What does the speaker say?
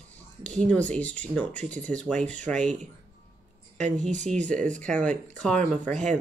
He knows that he's not treated his wife right, and he sees it as kind of like karma for him.